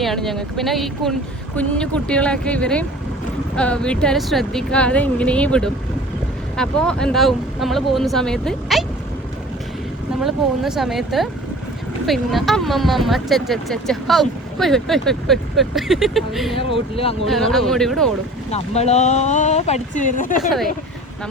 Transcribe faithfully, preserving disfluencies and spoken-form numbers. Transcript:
ഞങ്ങൾക്ക്. പിന്നെ ഈ കുഞ്ഞു കുട്ടികളൊക്കെ ഇവരെ വീട്ടുകാരെ ശ്രദ്ധിക്കാതെ ഇങ്ങനെ വിടും. അപ്പോൾ എന്താവും, നമ്മൾ പോകുന്ന സമയത്ത് ഐ നമ്മൾ പോകുന്ന സമയത്ത് പിന്നെ അമ്മമ്മ അച്ഛ ഹൗ ഹൊയ് ഹൊയ് ഹൊയ് ഹൊയ് ഹൊയ്. അവരിങ്ങനെ റോട്ടിൽ അങ്ങോട്ടും ഇങ്ങോട്ടും അങ്ങോട്ടും ഇങ്ങോട്ടും ഓടും. നമ്മളോ പഠിച്ചു വരുന്നത്. അതെ.